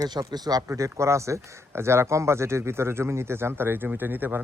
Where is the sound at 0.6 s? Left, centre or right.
Right.